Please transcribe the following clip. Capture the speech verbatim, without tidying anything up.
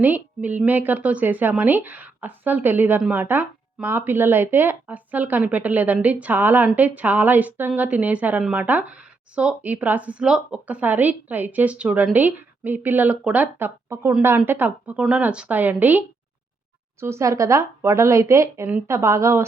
Mill మేకర్తో చేసామని అస్సలు తెలియదన్నమాట. మా పిల్లలైతే అస్సలు కనిపెట్టలేదండి. చాలా అంటే చాలా ఇష్టంగా తినేశారనమాట. సో ఈ ప్రాసెస్లో ఒక్కసారి ట్రై చేసి చూడండి, మీ పిల్లలకు కూడా తప్పకుండా అంటే తప్పకుండా నచ్చుతాయండి. చూశారు కదా వడలైతే ఎంత బాగా.